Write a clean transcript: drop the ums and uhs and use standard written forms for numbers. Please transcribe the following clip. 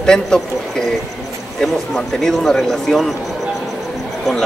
Contento porque hemos mantenido una relación con la